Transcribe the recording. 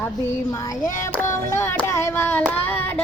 ડાભી માએ બહુ લડાવ્યા લાડ.